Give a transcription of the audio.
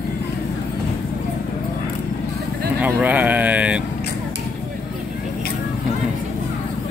All right.